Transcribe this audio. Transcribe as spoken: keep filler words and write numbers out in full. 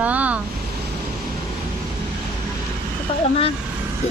啊，吃饱了吗？